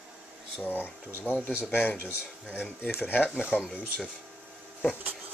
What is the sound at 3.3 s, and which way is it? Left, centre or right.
Speech, right.